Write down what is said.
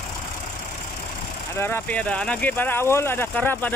Ada Rapi, ada Anagib, ada Awol, ada Karap, ada.